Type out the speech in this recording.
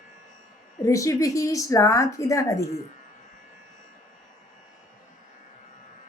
ഋഷിഭിഃ ശ്ലാഘിത ഹരിഃ.